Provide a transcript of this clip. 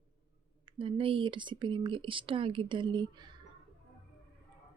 ನನ್ನ ಈ ರೆಸಿಪಿ ನಿಮಗೆ ಇಷ್ಟ ಆಗಿದ್ದಲ್ಲಿ.